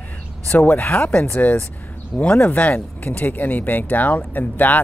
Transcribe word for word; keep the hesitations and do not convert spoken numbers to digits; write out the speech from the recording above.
So what happens is one event can take any bank down, and that